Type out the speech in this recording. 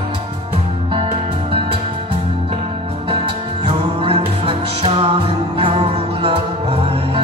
Your inflection in your lullaby.